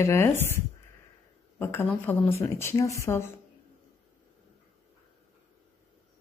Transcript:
Bakalım falımızın içi nasıl?